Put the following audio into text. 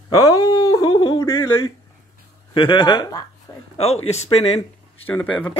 Oh, nearly. Oh, you're spinning. She's doing a bit of a